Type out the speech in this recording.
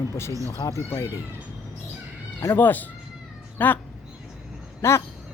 Po sa inyo. Happy Friday. Ano, boss? Nak! Nak!